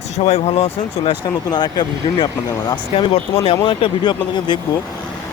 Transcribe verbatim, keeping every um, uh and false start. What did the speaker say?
সবাই ভালো আছেন। চলে আসলাম নতুন আরেকটা ভিডিও নিয়ে আপনাদের মাঝে। আজকে আমি বর্তমানে এমন একটা ভিডিও আপনাদেরকে দেখব।